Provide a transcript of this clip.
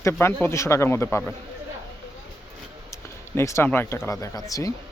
পারেন, 2500 টাকার মধ্যে পাবেন। নেক্সট আমরা একটা কালার দেখাচ্ছি।